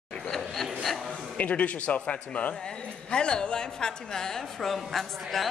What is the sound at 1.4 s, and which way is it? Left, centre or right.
A woman's voice, left.